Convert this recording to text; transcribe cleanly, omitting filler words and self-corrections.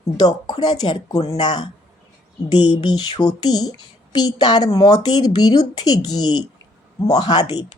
দক্ষরাজার কন্যা। দেবী সতী পিতার মতের বিরুদ্ধে গিয়ে মহাদেব।